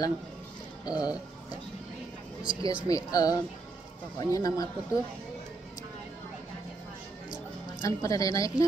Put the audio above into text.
Excuse me, pokoknya nama aku tuh kan pada nanya.